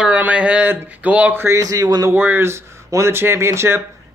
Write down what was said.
On my head, go all crazy when the Warriors won the championship.